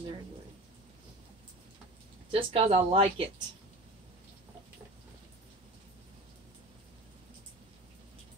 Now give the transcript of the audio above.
There anyway. Just because I like it.